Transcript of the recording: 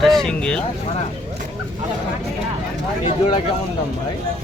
Single. এই জোড়া কেমন দাম ভাই?